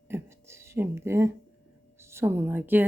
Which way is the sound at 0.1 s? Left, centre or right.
Centre.